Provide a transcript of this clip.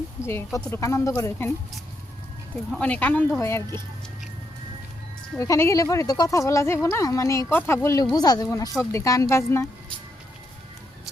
যে কতটুকু আনন্দ করে ওইখানে, তো অনেক আনন্দ হয় আর কি। ওইখানে গেলে পরে তো কথা বলা যাবো না, মানে কথা বললেও বোঝা যাবো না, শব্দে গান বাজনা।